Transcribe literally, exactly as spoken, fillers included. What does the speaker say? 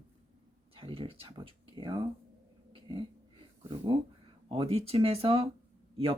자리를 잡아줄게요. 이렇게. 그리고 어디쯤에서 옆